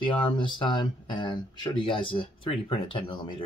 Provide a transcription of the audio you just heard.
The arm this time and showed you guys the 3D printed 10mm.